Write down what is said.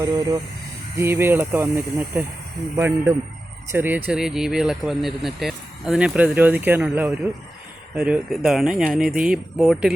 ഓരോരോ ജീവികളൊക്കെ വന്നിരുന്നിട്ട്, വണ്ടും ചെറിയ ചെറിയ ജീവികളൊക്കെ വന്നിരുന്നിട്ട് അതിനെ പ്രതിരോധിക്കാനുള്ള ഒരു ഇതാണ് ഞാനിത് ഈ ബോട്ടിൽ.